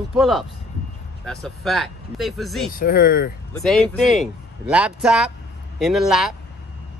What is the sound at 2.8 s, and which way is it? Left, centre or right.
Speech, left.